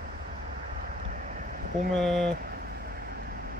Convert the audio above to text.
봄에.